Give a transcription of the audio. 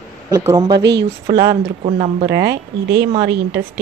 உங்களுக்கு ரொம்பவே யூஸ்ஃபுல்லாக இருந்திருக்கும்னு நம்புகிறேன். இதே மாதிரி இன்ட்ரெஸ்டிங்.